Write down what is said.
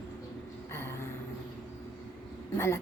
Malaki.